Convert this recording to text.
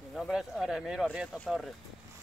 Mi nombre es Argemiro Arrieta Torres.